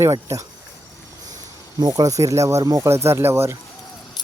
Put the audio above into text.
वाटतं मोकळं फिरल्यावर, मोकळं चरल्यावर.